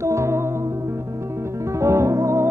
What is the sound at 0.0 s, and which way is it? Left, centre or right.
Music, right.